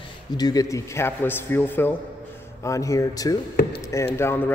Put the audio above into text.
You do get the capless fuel fill on here too. And down the